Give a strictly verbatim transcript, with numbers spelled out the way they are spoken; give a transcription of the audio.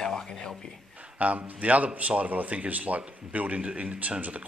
How I can help you. Um, the other side of it, I think, is like built into in terms of the